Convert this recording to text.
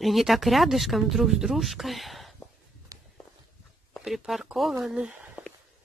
Они так рядышком друг с дружкой припаркованы.